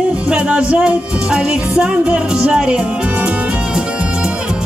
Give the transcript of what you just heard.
Продолжает Александр Жарин.